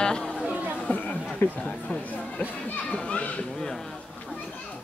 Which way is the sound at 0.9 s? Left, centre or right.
Left.